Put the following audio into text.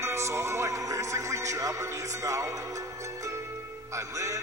So I'm like basically Japanese now. I live.